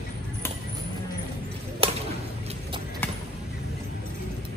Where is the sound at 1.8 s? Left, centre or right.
Right.